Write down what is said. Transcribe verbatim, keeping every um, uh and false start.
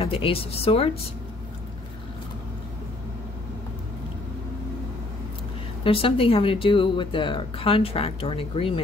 Have the Ace of Swords. There's something having to do with a contract or an agreement.